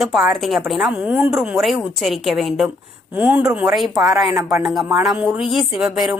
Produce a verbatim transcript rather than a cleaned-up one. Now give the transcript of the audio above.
பார்த்தீங்க அப்படின்னா மூன்று முறை உச்சரிக்க வேண்டும். மூன்று முறை பாராயணம் பண்ணுங்க. மனமுருகி சிவபெருமான்.